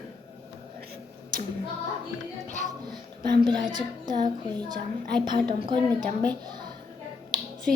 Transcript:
Ben birazcık daha koyacağım. Ay pardon, koymayacağım. Ve su.